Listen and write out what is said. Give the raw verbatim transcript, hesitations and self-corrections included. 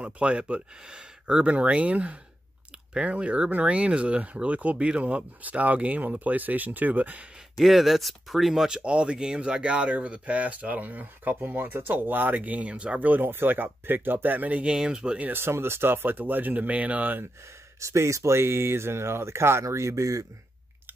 To play it, but Urban Reign, apparently Urban Reign is a really cool beat 'em up style game on the PlayStation two. But yeah, that's pretty much all the games I got over the past, I don't know, couple months. That's a lot of games. I really don't feel like I picked up that many games, but you know, some of the stuff like The Legend of Mana and Space Blaze and uh, the Cotton Reboot,